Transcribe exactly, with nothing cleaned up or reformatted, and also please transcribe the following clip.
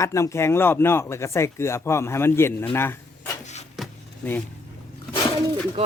อัดน้ำแข็งรอบนอกแล้วก็ใส่เกลือพร้อมให้มันเย็นนะนะ นี่ เป็นก้